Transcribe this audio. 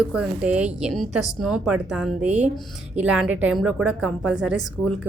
ఎందుకంటే ఎంత స్నో పడుతుంది, ఇలాంటి టైంలో కూడా కంపల్సరీ స్కూల్కి.